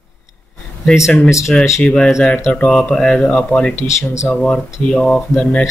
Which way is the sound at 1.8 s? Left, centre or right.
Centre.